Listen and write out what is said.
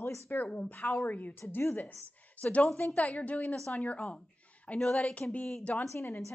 Holy Spirit will empower you to do this. So don't think that you're doing this on your own. I know that it can be daunting and intimidating.